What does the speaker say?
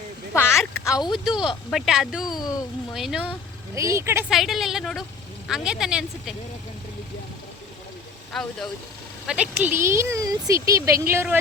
Park ಹೌದು, but ಅದು ಏನು ಈ ಕಡೆ ಸೈಡಲ್ಲೆಲ್ಲ ನೋಡು, ಹಂಗೆ ತಾನೇ ಅನ್ಸುತ್ತೆ. ಹೌದೌದು, ಮತ್ತೆ ಕ್ಲೀನ್ ಸಿಟಿ ಬೆಂಗಳೂರು.